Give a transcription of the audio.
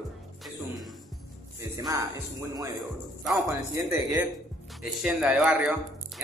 Es un Benzema, es un buen 9, boludo. Vamos con el siguiente, que es leyenda del barrio.